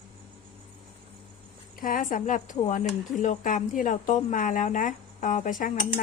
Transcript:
ค่ะสำหรับถั่ว 1 กิโลกรัมที่เราต้มมาแล้วนะเอาไปชั่งน้ำหนัก